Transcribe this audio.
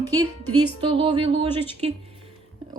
2 столові ложечки.